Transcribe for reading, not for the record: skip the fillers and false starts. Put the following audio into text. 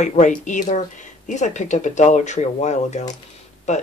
Right either. These I picked up at Dollar Tree a while ago. But